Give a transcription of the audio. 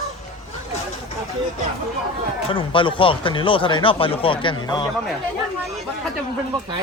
ขนมปลาลูกคอกตอนนี้โลเท่าไหร่เนาะปลาลูกคอกแกงนี่เนาะ เขาจะเป็นบ่ขาย